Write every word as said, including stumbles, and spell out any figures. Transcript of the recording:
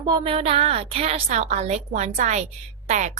โบเมลดาแค่แซวอเล็กหวานใจ แต่